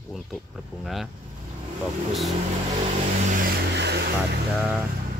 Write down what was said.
Untuk berbunga fokus pada.